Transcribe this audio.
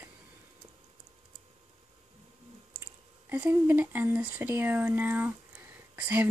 I think I'm gonna end this video now because I have